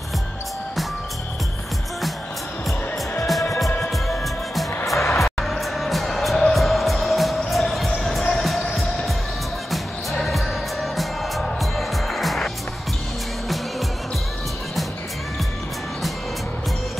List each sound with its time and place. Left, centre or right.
3.3 s music: centre
4.9 s music: left
5.4 s music: centre